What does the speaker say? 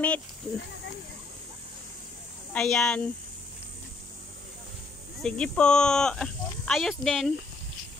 Ayan. Sige po. Ayos din.